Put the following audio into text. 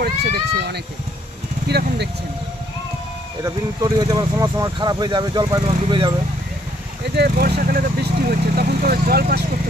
করছে দেখছি অনেকে, কিরকম দেখছেন? এটা বিল্ডিং তৈরি হয়েছে, আবার সময় সময় খারাপ হয়ে যাবে, জল পাইলে ডুবে যাবে। এই যে বর্ষাকালে তো বৃষ্টি হচ্ছে, তখন তো জল পাস করতে।